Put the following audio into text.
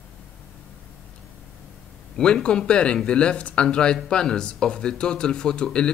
When comparing the left and right panels of the total photoelectron